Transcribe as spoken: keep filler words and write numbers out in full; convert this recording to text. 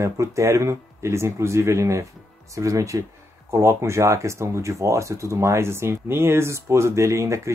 Pro término. Eles inclusive ali, né, simplesmente colocam já a questão do divórcio e tudo mais, assim, nem a ex-esposa dele ainda acredita.